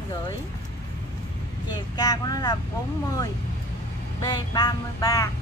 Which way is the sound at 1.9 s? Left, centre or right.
Centre.